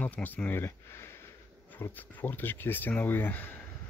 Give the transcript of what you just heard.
Мы установили форточки стеновые.